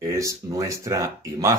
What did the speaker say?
Es nuestra imagen.